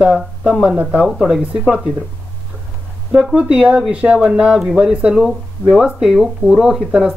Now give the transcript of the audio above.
ತಮ್ಮನ್ನು ತಾವು ತೊಡಗಿಸಿಕೊಳ್ತಿದ್ರು. ಪ್ರಕೃತಿಯ ವಿಷಯವನ್ನು ವಿವರಿಸಲು ವ್ಯವಸ್ಥೆಯು ಪುರೋಹಿತನ.